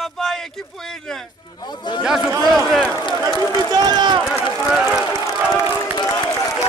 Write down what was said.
Πάει εκεί που είναι. Γεια σου, Πρόεδρε! Γεια σου, Πρόεδρε!